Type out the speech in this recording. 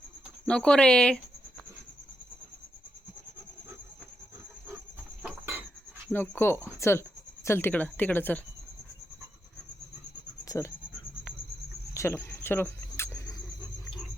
नको रे, नको. चल चल तिकडं तिकडं चल चल, चलो चलो.